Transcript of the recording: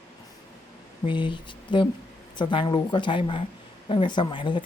มีเริ่มสตางค์รูก็ใช้มาตั้งแต่สมัยรัช